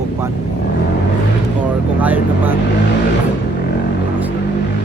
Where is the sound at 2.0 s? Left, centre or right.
Centre.